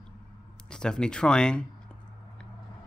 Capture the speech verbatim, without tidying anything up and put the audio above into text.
It's definitely trying.